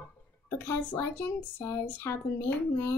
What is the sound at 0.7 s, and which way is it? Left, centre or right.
A woman's voice, left.